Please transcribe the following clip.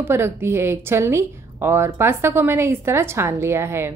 ऊपर रख दी है एक छलनी और पास्ता को मैंने इस तरह छान लिया है।